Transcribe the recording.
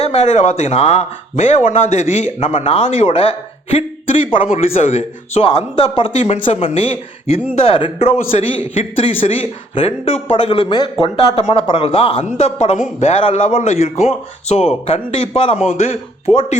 மேடையில் பார்த்தீங்கன்னா மே 1ஆம் தேதி நம்ம நானியோட ஹிட் 3 படமும் ரிலீஸ் ஆகுது. ஸோ அந்த படத்தையும் மென்ஷன் பண்ணி இந்த ரெட்ரோவும் சரி ஹிட் 3 சரி ரெண்டு படங்களுமே கொண்டாட்டமான படங்கள் தான். அந்த படமும் வேற லெவலில் இருக்கும். ஸோ கண்டிப்பாக நம்ம வந்து போட்டி.